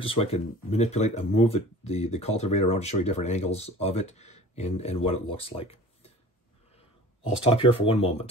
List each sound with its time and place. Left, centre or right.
0.0 s speech: centre
5.4 s a sound: centre
7.4 s speech: centre